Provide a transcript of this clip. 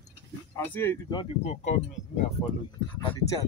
I say if you don dey go, call me, me I follow you. Na the thing.